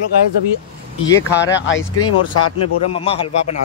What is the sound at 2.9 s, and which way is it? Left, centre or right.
Speech, centre.